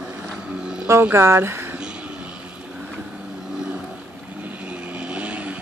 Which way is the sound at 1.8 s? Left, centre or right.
Centre.